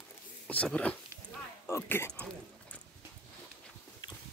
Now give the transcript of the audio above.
Sabar. Oke.